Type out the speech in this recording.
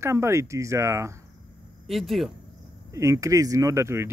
Kamba it is Itio. Increase in order to reduce.